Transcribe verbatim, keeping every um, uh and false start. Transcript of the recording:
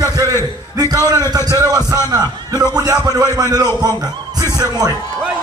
Kelele, nikaona nitachelewa sana, nimekuja hapa niwahi maendeleo Ukonga. C C M oyee!